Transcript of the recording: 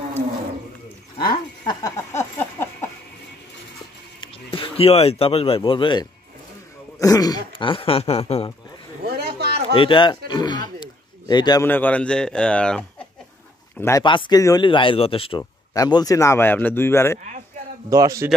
কি হয় তাপস ভাই বলবে? এইটা মনে করেন যে ভাই 5 কেজি হলে ভাইয়ের যথেষ্ট। আমি বলছি না ভাই, আপনি দুইবারে 10 লিটার।